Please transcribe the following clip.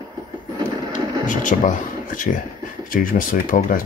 Że trzeba, chcieliśmy sobie pograć.